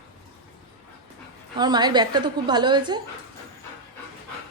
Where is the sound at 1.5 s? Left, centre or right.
Centre.